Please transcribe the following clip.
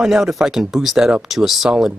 Find out if I can boost that up to a solid